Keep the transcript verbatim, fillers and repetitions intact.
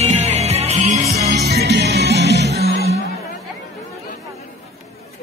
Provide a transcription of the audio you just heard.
Keeps us together.